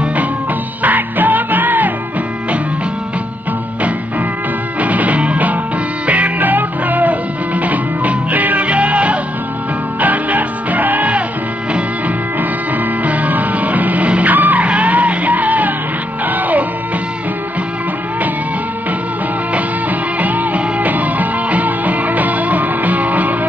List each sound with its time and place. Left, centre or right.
0.8 s music: right
4.7 s music: right
13.0 s music: right
20.2 s music: right